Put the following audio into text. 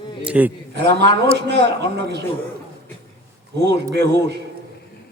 ঠিক। এরা মানুষ না অন্য কিছু? হুশ বেহুশ।